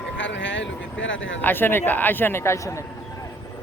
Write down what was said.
আইসা নেক, আইসা নেক, আইসা নেক।